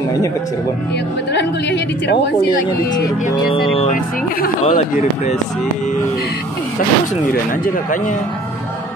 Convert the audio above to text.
Mainnya ke Cirebon. Ya kebetulan kuliahnya di Cirebon sih, lagi di Cirebon. Ya biasa refreshing. Oh, lagi refreshing. Tapi kok sendirian aja kakaknya?